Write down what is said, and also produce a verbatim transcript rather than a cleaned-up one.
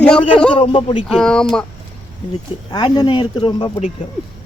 முருகனுக்கு ரொம்ப பிடிக்கும். ஆமா. இதுக்கு ஆஞ்சநேயருக்கு ரொம்ப பிடிக்கும்.